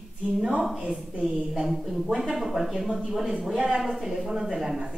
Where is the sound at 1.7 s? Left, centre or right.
Centre.